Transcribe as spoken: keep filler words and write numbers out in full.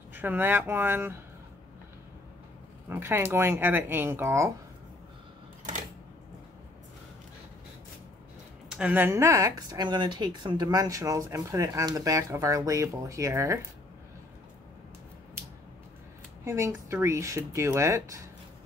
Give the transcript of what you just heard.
Trim that one. I'm kind of going at an angle. And then next, I'm gonna take some dimensionals and put it on the back of our label here. I think three should do it.